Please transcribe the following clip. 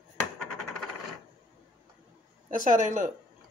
That's how they look.